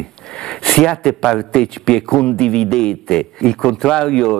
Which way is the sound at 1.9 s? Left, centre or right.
Left.